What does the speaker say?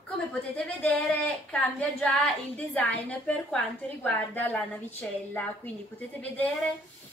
Come potete vedere cambia già il design per quanto riguarda la navicella, quindi potete vedere.